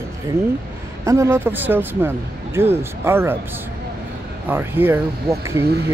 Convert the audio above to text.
Building, and a lot of salesmen, Jews, Arabs, are here walking.